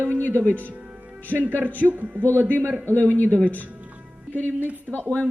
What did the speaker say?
Леонідович. Шинкарчук Володимир Леонідович. Керівництва УМ.